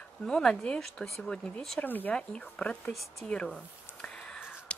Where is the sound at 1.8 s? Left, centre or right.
Left.